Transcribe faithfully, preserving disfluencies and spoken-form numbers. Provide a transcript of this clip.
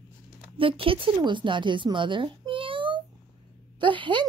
The kitten was not his mother. Meow. The hen